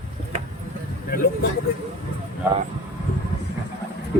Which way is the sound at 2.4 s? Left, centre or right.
Centre.